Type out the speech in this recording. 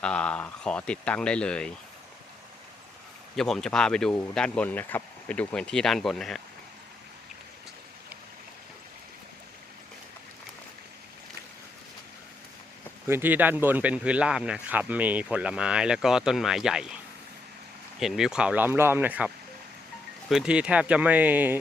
ขอติดตั้งได้เลย เดี๋ยวผมจะพาไปดูด้านบนนะครับ ไปดูพื้นที่ด้านบนนะฮะ พื้นที่ด้านบนเป็นพื้นราบนะครับ มีผลไม้แล้วก็ต้นไม้ใหญ่ เห็นวิวเขาล้อมรอบนะครับ พื้นที่แทบจะไม่